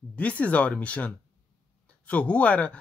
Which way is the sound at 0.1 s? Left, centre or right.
Left.